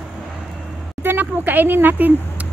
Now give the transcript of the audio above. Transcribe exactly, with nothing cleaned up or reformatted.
Ito na po, kainin natin.